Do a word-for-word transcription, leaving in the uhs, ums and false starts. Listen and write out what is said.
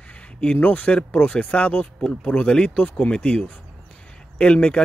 y no ser procesados por, por los delitos cometidos. El mecanismo